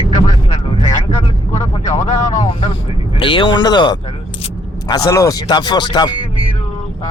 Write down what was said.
ప్రశ్నలు యాంకర్లకి కూడా కొంచెం అవగాహన ఉండాలి గురూజీ. ఏం ఉండదు అసలు, స్టఫ్. మీరు.